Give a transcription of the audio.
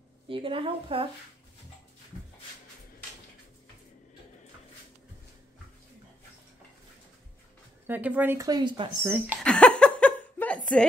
Are you going to help her? Don't give her any clues, Betsy. Betsy?